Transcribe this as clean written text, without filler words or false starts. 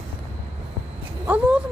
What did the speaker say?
Al oğlum.